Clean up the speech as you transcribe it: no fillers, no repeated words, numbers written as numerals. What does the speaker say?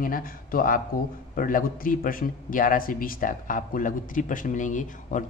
ना तो आपको लघुत्तरीय प्रश्न 11 से 20 तक आपको लघुत्तरीय प्रश्न मिलेंगे और।